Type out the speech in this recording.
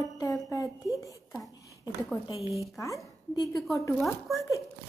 කොට පැති දෙකයි. එතකොට ඒකත් දිග කොටුවක් වගේ.